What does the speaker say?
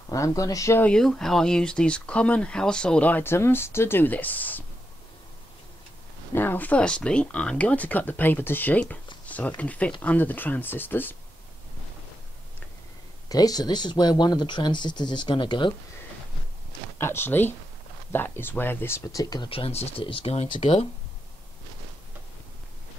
I'm going to show you how I use these common household items to do this. Now, firstly, I'm going to cut the paper to shape so it can fit under the transistors. Okay, so this is where one of the transistors is going to go. Actually, that is where this particular transistor is going to go.